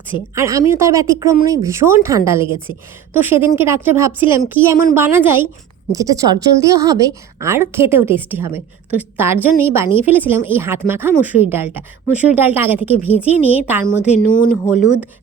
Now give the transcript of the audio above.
আর আমিও তার ব্যতিক্রম নই, ভীষণ ঠান্ডা লেগেছে। তো সেদিনকে রাত্রে ভাবছিলাম কি এমন বানা যায় যেটা চটজলদিও হবে আর খেতেও টেস্টি হবে। তো তার জন্যই বানিয়ে ফেলেছিলাম এই হাত মাখা মুসুরির ডালটা। মুসুরির ডালটা আগে থেকে ভিজিয়ে নিয়ে তার মধ্যে নুন, হলুদ,